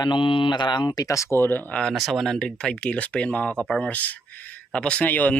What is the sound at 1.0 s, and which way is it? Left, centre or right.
Speech, left.